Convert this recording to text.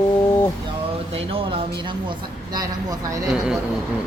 เดี๋ยว dyno เรามีทั้งมอไซค์ได้ทั้งมอไซค์ได้ทั้งรถ